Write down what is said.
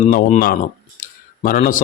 ഒന്നാണ്. മരണ.